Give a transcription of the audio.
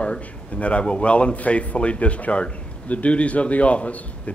And that I will well and faithfully discharge the duties of the office. The